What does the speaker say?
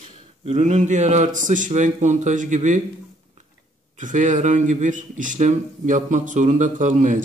Ürünün diğer artısı Schwenk montaj gibi tüfeğe herhangi bir işlem yapmak zorunda kalmayacak.